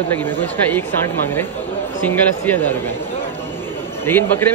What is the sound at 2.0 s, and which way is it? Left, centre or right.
Speech, centre.